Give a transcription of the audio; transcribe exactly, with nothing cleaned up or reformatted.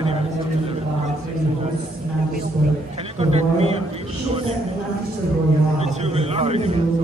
Many, uh, many hosts, not just the, the royal, not just the royal.